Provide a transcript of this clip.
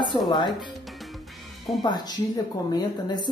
Seu like, compartilha, comenta, né?